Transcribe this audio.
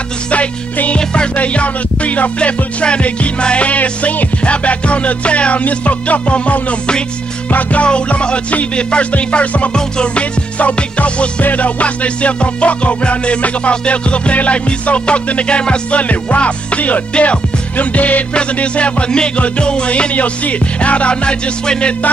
The state pen first day on the street, I'm flat for trying to get my ass in. Out back on the town, this fucked up, I'm on them bricks. My goal, I'ma achieve it. First thing first, I'ma bone to rich. So big dope was better watch theyself, don't fuck around and make a false step. Cause a player like me so fucked in the game, I suddenly rob till death. Them dead presidents have a nigga doing any of your shit. Out all night just sweating that thing.